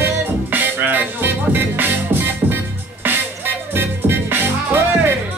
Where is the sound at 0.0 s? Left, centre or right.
Right.